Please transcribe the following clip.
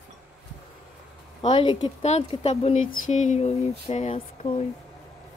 Olha que tanto que tá bonitinho em pé as coisas.